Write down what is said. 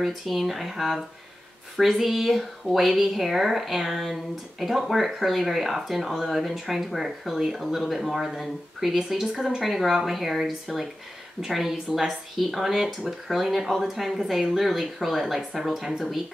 Routine. I have frizzy, wavy hair, and I don't wear it curly very often, although I've been trying to wear it curly a little bit more than previously just because I'm trying to grow out my hair. I just feel like I'm trying to use less heat on it with curling it all the time because I literally curl it like several times a week.